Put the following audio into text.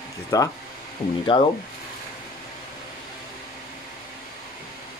Aquí está, comunicado.